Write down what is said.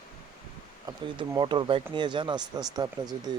আপনি যদি motor bike নিয়ে যান, আস্তে আস্তে আপনি যদি।